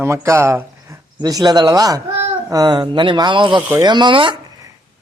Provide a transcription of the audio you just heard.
ನಮ್ಮಕ್ಕ ಬಿಸಿಲದಳವ. ನನಗೆ ಮಾಮ ಬೇಕು. ಏ ಮಾಮ.